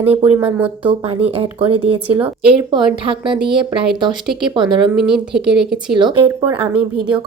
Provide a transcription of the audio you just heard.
পরিমাণ মতো পানি অ্যাড করে দিয়েছিল। এরপর ঢাকনা দিয়ে প্রায় 10 থেকে 15 মিনিট ঢেকে রেখেছিল। এরপর আমি ভিডিও।